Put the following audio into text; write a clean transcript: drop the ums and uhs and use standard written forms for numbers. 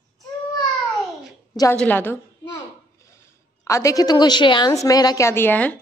जाओ जला दो। और देखिए तुमको श्रेयांश मेहरा क्या दिया है।